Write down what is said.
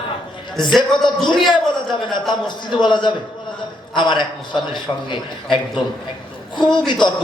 যে কথা দুনিয়ায় বলা যাবে না তা মসজিদে বলা যাবে? আমার এক মুসল্লির সঙ্গে একদম খুবই তর্ক।